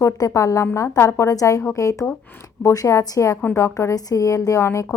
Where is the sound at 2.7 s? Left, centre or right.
Left.